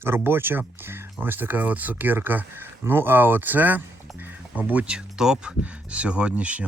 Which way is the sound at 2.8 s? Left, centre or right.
Right.